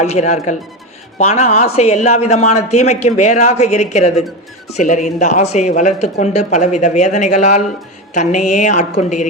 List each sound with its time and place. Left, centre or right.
0.0 s speech: left